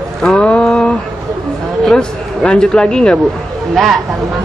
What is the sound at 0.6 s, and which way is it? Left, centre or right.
A man's voice, centre.